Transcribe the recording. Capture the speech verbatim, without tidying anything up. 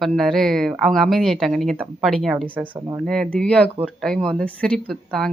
பண்ணார், அவங்க அமைதியாயிட்டாங்க. நீங்கள் படிங்க அப்படின்னு சொல்லி சொன்னோடனே திவ்யாவுக்கு ஒரு டைம் வந்து சிரிப்பு தாங்க.